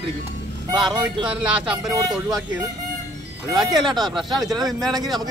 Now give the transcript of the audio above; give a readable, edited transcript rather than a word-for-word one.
അപ്പൊ 60 മിനിറ്റ് സാധനം ലാസ്റ്റ് 50 കൊടുത്ത് ഒഴിവാക്കിയാണ്. ഒഴിവാക്കിയല്ല കേട്ടോ, പ്രശ്നമാണ്. ഇച്ചിരി നിന്നാണെങ്കിൽ നമുക്ക്.